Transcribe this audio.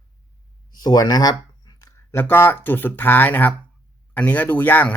ส่วนนะครับ แล้วก็จุดสุดท้ายนะครับ อันนี้ก็ดูยาก